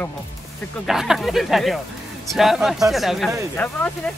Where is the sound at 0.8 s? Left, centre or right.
Centre.